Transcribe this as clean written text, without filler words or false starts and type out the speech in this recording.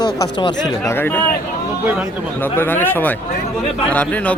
Customer ছিল কাকা এটা? 90 ভাঙে সবাই, আর আপনি?